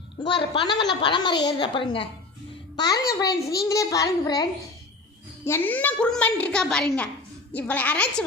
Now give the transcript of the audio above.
இங்கே வர பணமல்ல பனைமரம் ஏறுற பாருங்க. பாருங்க ஃப்ரெண்ட்ஸ், நீங்களே பாருங்க ஃப்ரெண்ட்ஸ், என்ன குறும்பன் இருக்கா பாருங்க. இவ்வளோ யாராச்சும்.